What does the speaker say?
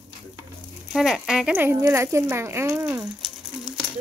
Hay là à cái này hình như là ở trên bàn ăn.